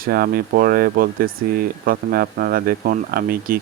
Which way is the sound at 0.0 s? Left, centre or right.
Right.